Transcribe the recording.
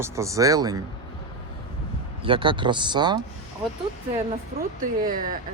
Просто зелень. Яка краса. Отут навпроти.